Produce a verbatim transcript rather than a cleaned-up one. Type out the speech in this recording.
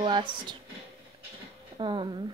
Last, um.